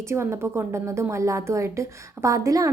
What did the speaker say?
വന്നപ്പോൾ കൊണ്ടുവന്നതും അല്ലാത്തതുമായിട്ട്. അപ്പോൾ അതിലാണ്.